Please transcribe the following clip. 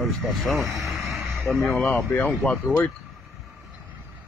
Estação, caminhão lá, ó, BA148.